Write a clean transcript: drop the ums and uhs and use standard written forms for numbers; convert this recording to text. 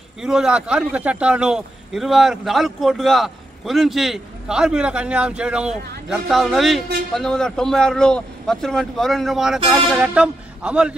ఈరోజు ఆ కార్మిక చట్టాలను 24 కోట్లుగా కుదించి కార్మికులకు అన్యాయం చేయడము జరుగుతూ ఉన్నది. 1996లో భవన నిర్మాణ కార్మిక చట్టం అమలు.